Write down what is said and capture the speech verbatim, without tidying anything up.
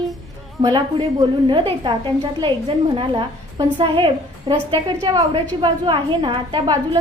मला पुढे बोलू न देता त्यांच्यातला एकजण म्हणाला, पण साहेब, रस्त्याकडच्या वावराची बाजू आहे ना, त्या बाजूला.